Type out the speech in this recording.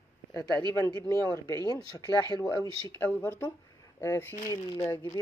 تقريبا دي ب140، شكلها حلو قوي، شيك قوي برضو. في الجبير.